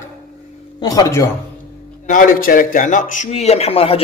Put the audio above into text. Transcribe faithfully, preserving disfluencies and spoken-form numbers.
ونخرجوها. هاوليك التشارك تاعنا شوية محمر حاجة.